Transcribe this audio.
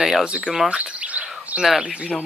Jause gemacht. Und dann habe ich mich noch